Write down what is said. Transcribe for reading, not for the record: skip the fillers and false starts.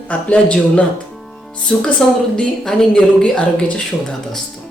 आपल्या जीवनात सुखसमृद्धी आणि निरोगी आरोग्याच्या शोधात असतो.